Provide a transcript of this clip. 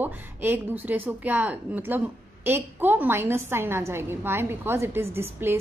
एक दूसरे से क्या मतलब एक को माइनस साइन आ जाएगी। Why? Because it is displace.